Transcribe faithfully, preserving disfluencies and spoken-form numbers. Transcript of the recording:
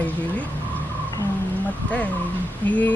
ಇದ್ದೀವಿ. ಮತ್ತು ಈ.